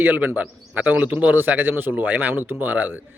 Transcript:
இயல்பென்பான். மற்றவங்களுக்கு துன்பம் வர்றது சகஜம்னு சொல்லுவான். ஏன்னா அவனுக்கு துன்பம் வராது.